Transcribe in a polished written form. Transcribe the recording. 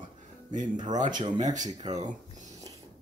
Made in Paracho, Mexico.